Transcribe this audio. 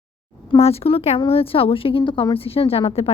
মাছগুলো কেমন হয়েছে অবশ্যই কিন্তু কমেন্ট সেকশনে জানাতে পারেন।